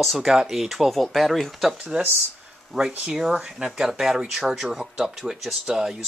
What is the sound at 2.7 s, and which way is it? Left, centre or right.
Speech, centre.